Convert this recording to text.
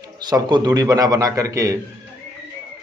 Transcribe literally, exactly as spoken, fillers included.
सबको दूरी बना बना करके।